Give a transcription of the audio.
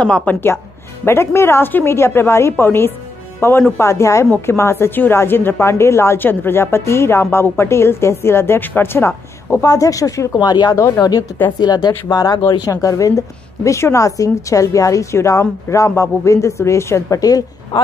समापन किया। बैठक में राष्ट्रीय मीडिया प्रभारी पवन उपाध्याय, मुख्य महासचिव राजेंद्र पांडे, लालचंद प्रजापति, रामबाबू पटेल, तहसील अध्यक्ष करछना, उपाध्यक्ष सुशील कुमार यादव, नवनियुक्त तहसील अध्यक्ष बारा गौरीशंकर विंद, विश्वनाथ सिंह, छैल बिहारी, शिवराम, रामबाबू बिंद, सुरेश चंद पटेल।